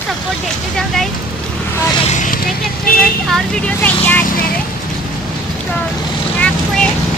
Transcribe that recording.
Support देते जाओ guys. और इतने के बस और वीडियोस आएंगे आज मेरे, तो मैं आपको।